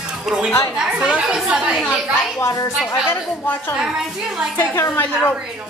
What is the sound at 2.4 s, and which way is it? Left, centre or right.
Speech, left.